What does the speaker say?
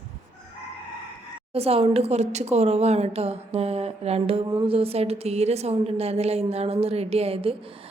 Sound കുറച്ച് കുറവാണ് കേട്ടോ. 2-3 ദിവസമായിട്ട് തീരെ സൗണ്ട് ഉണ്ടായിരുന്നില്ല. ഇന്നാണൊന്ന് റെഡി ആയത്.